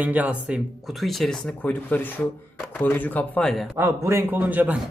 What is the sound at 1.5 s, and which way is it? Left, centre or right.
Speech, left.